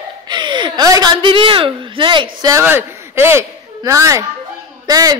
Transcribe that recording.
Okay, continue. 6, 7, 8, 9, 10.